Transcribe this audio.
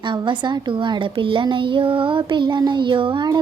అవ్వసాటు ఆడపిల్లనయ్యో పిల్లనయ్యో ఆడ.